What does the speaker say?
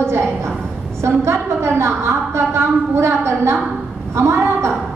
जाएगा। संकल्प करना, आपका काम पूरा करना हमारा काम।